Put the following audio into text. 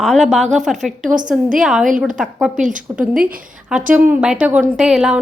చాలా బాగా పర్ఫెక్ట్గా వస్తుంది. ఆయిల్ కూడా తక్కువ పీల్చుకుంటుంది. అచ్చం బయట కొంటే ఎలా.